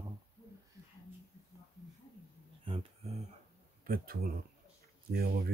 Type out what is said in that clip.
Un peu de tout, là. Les revues.